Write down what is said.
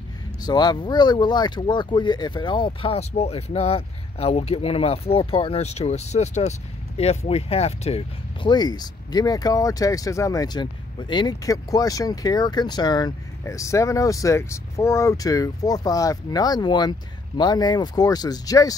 So I really would like to work with you if at all possible. If not, I will get one of my floor partners to assist us if we have to. Please give me a call or text, as I mentioned, with any question, care, or concern at 706-402-4591. My name, of course, is Jason.